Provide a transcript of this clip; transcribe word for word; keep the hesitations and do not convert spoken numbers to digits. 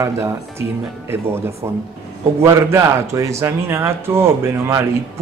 Da TIM e Vodafone. Ho guardato e esaminato bene o male i